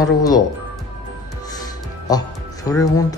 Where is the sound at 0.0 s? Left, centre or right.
Centre.